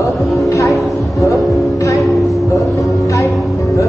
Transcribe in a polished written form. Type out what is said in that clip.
Hai, hai, hai.